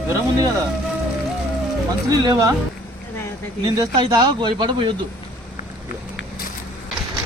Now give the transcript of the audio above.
జ్వరం ఉంది కదా, మంచినీళ్ళు లేవా? నేను తెస్తా, అవి తాగకు, అవి పడపోయొద్దు.